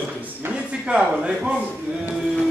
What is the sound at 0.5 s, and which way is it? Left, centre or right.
A man's voice, centre.